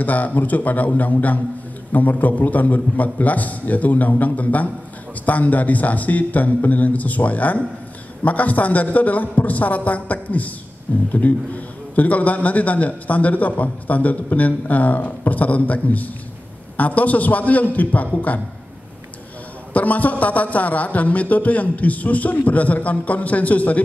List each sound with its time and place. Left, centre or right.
0.0 s a man's voice: left
19.7 s a man's voice: left